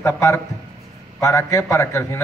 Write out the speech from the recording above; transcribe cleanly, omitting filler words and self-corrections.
Esta parte. ¿Para qué? Para que al final